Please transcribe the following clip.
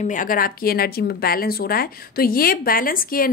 में अगर आपकी एनर्जी में बैलेंस हो रहा है तो ये बैलेंस की।